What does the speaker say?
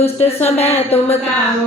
दुष्ट सभै तुम घावो।